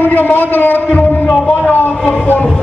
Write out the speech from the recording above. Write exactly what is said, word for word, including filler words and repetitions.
ಮಾತನಾಡುತ್ತಿರುವ ನಿನ್ನ ಅಪಾಯ.